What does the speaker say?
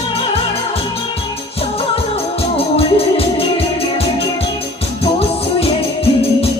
저 너머에 호수에.